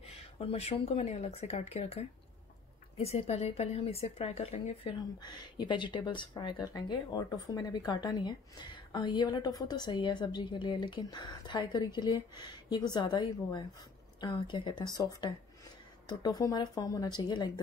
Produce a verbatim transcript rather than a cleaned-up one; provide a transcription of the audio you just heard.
और मशरूम को मैंने अलग से काट के रखा है। इसे पहले पहले हम इसे फ्राई कर लेंगे, फिर हम ये वेजिटेबल्स फ्राई कर लेंगे। और टोफू मैंने अभी काटा नहीं है। आ, ये वाला टोफू तो सही है सब्जी के लिए, लेकिन थाई करी के लिए ये कुछ ज़्यादा ही वो है, आ, क्या कहते हैं, सॉफ्ट है। तो टोफू हमारा फर्म होना चाहिए लाइक।